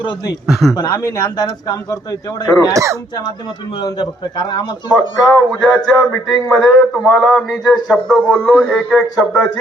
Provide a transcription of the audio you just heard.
विरोध नाही, पण आम्ही ज्ञानदानच काम करतोय, तेवढं एक न्याय तुमच्या माध्यमातून मिळवून द्या फक्त, कारण आम्हाला पक्का उद्याच्या मीटिंग मध्ये तुम्हाला मी जे शब्द बोललो, एक एक शब्दाची.